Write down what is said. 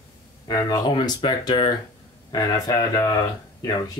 And the home inspector, and I've had, you know,